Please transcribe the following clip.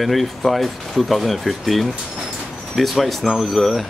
January 5, 2015, this white schnauzer